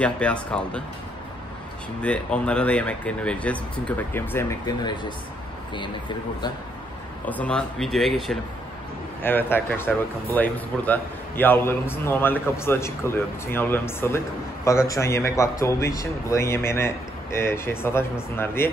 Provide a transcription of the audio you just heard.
Siyah beyaz kaldı. Şimdi onlara da yemeklerini vereceğiz. Bütün köpeklerimize yemeklerini vereceğiz. Bakın yemekleri burada. O zaman videoya geçelim. Evet arkadaşlar, bakın Blay'ımız burada. Yavrularımızın normalde kapısı açık kalıyor. Bütün yavrularımız salık. Fakat şu an yemek vakti olduğu için Blay'ın yemeğine sataşmasınlar diye.